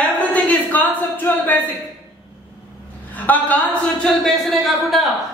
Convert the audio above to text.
Everything is conceptual basic. ఆ conceptual బేస్డే కాకుండా.